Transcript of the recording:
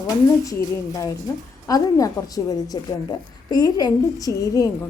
ചുവന്ന ചീര ഉണ്ടായിരുന്നു, അത് ഞാൻ കുറച്ച് വലിച്ചിട്ടുണ്ട്. അപ്പോൾ ഈ രണ്ട് ചീരയും കൊണ്ട്.